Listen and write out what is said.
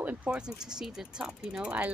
Important to see the top, you know. I